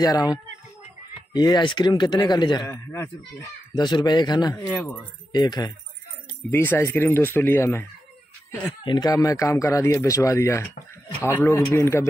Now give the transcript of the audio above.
जा रहा हूँ। ये आइसक्रीम कितने का ले जा रहा? 10 रुपये। 10 रुपये एक है ना? एक है। 20 आइसक्रीम दोस्तों लिया मैं, इनका मैं काम करा दिया, बेचवा दिया। आप लोग भी इनका।